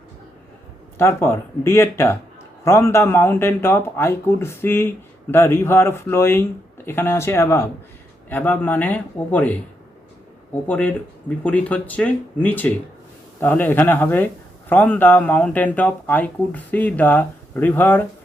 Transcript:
তারপর ডিএরটা, "From the mountain top I could see the river flowing." এখানে আছে above. Above মানে ওপরে, ওপরের বিপরীত হচ্ছে নিচে। তাহলে এখানে হবে, "From the mountain top I could see the river."